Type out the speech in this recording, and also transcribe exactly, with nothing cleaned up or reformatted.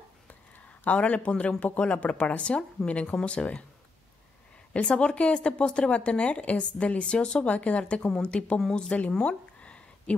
Ahora le pondré un poco la preparación. Miren cómo se ve. El sabor que este postre va a tener es delicioso, va a quedarte como un tipo mousse de limón. Y